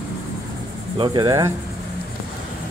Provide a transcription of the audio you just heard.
Look at that.